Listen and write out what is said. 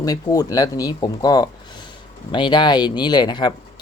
ไม่พูดแล้วทีนี้ผมก็ ไม่ได้นี้เลยนะครับ